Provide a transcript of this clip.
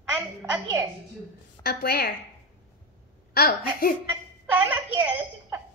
I'm up here. Up where? Oh. I'm up here. This is fun.